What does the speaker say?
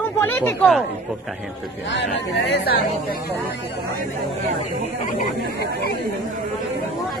Un político. Y poca gente tiene.